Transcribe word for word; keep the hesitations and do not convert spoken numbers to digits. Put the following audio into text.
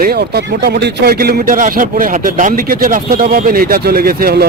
অর্থাৎ মোটামুটি ছয় কিলোমিটার আসার পরে হাতের ডান দিকে যে রাস্তাটা পাবেন, এটা চলে গেছে হলো।